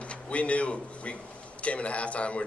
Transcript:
We knew we came into halftime, we were